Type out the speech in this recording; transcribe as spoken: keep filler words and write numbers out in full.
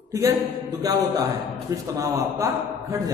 ठीक है, तो क्या होता है, पृष्ठ तनाव आपका घट जाता है।